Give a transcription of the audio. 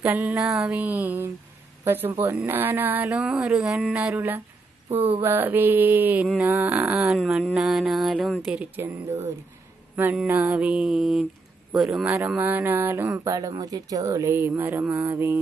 கல்லாவேன். பசும் பொன்னானாலும் முருகன் அருளால் பூவாவேன். நான் மண்ணானாலும் திருச்செந்தூர் மண்ணாவேன். ஒரு மரமானாலும் பழமுதிர்ச்சோலை மரமாவேன்.